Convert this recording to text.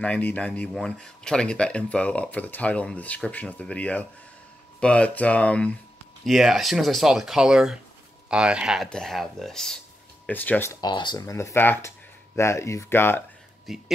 90, 91. I'll try to get that info up for the title in the description of the video. But yeah, as soon as I saw the color, I had to have this. It's just awesome. And the fact that you've got the